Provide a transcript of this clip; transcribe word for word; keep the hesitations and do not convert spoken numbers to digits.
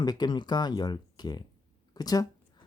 몇 개입니까? 열 개. 그쵸?